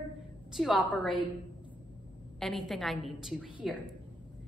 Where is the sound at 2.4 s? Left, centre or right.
Centre.